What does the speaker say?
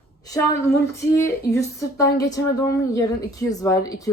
Şu an multi 100 sırttan geçemedim ama yarın 200 var. 200.